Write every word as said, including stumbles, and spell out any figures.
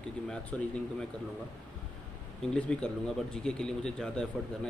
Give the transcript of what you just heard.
क्योंकि मैथ्स और रीजनिंग तो मैं कर लूँगा, इंग्लिश भी कर लूँगा, बट जीके के लिए मुझे ज़्यादा एफर्ट करना है।